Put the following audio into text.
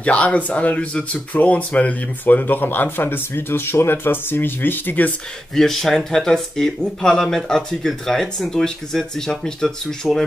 Jahresanalyse zu Krones, meine lieben Freunde. Doch am Anfang des Videos schon etwas ziemlich Wichtiges. Wie es scheint, hat das EU-Parlament Artikel 13 durchgesetzt. Ich habe mich dazu schon ein